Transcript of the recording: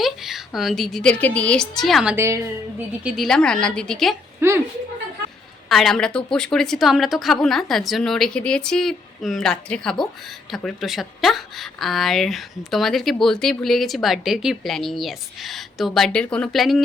দিদিদেরকে দিয়ে এসছি, আমাদের দিদিকে দিলাম, রান্নার দিদিকে। আর আমরা তো উপোস করেছি, তো আমরা তো খাবো না, তার জন্য রেখে দিয়েছি, রাত্রে খাবো ঠাকুরের প্রসাদটা। আর তোমাদেরকে বলতেই ভুলে গেছি বার্থডের কি প্ল্যানিং। ইয়েস, তো বার্থডের কোনো প্ল্যানিং।